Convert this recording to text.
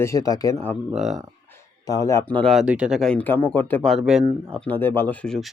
দেশে থাকেন তাহলে আপনারা 2টা টাকা ইনকামও করতে পারবেন, আপনাদের ভালো সুযোগ।